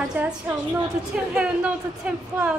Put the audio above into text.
大家抢 Note 10还有 Note 10 Plus。